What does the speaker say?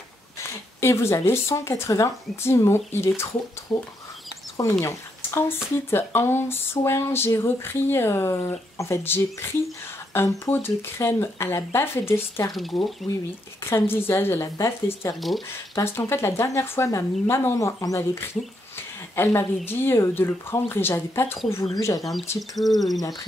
Et vous avez 190 mots, il est trop trop trop mignon. Ensuite, en soin, j'ai repris, en fait j'ai pris un pot de crème à la bave d'escargot, oui, crème visage à la bave d'escargot, parce qu'en fait la dernière fois ma maman en avait pris, elle m'avait dit de le prendre et j'avais pas trop voulu, j'avais un petit peu une